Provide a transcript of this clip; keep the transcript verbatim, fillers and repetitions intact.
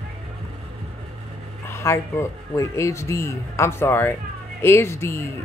Hyper, wait, H D. I'm sorry. H D.